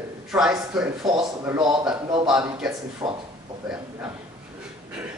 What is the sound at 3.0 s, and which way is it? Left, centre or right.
Speech, centre.